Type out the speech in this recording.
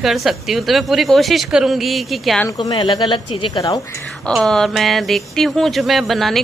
कर सकती हूँ। तो मैं पूरी कोशिश करूँगी कि क्यान को मैं अलग अलग चीज़ें कराऊँ और मैं देखती हूँ जो मैं बनाने।